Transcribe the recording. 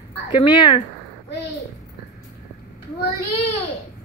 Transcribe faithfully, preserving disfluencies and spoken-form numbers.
Come here. Wait. Please.